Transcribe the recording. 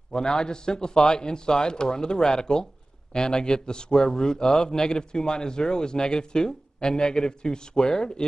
Well, now I just simplify inside or under the radical, and I get the square root of negative 2 minus 0 is negative 2, and negative 2 squared